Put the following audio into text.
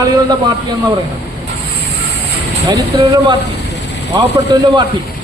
തൊഴിലാളികളുടെ പാർട്ടി എന്ന് പറയുന്നത്, ദരിദ്രരുടെ പാർട്ടി, പാവപ്പെട്ടവന്റെ പാർട്ടി.